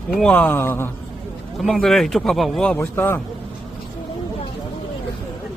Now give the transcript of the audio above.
우와. 전망대래. 이쪽 봐봐. 우와, 멋있다.